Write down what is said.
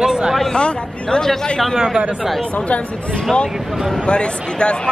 Huh? Don't judge camera by the size. Sometimes it's small, but it does.